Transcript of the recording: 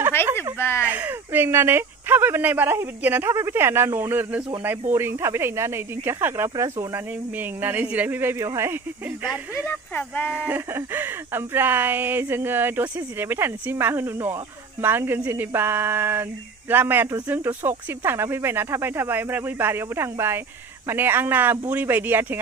जोब्बाय। मेंनानै थाबायबाय बारा हेबिट गैयाना, थाबायबाय थायाना, न'आवनो ओरैनो जनाय बरिं थाबाय थायोना। नै दिंखिया खाग्राफ्रा जनानै मेंनानै जिरायफैबाय बेवहाय। बिबारबो लाबोफाबाय। ओमफ्राय जोङो दसे जिरायबाय थानोसै। मा होनो न' मा होनगोन, जेनेबा लामायाथ' जोंथ' सकसिम थांना फैबायना, थाबाय थाबाय, ओमफ्राय बै बारियावबो थांबाय। माने आंना बुरि बायदि आथिं।